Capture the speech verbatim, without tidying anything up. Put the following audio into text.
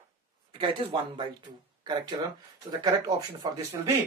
Because it is one by two. Correct, children? So the correct option for this will be.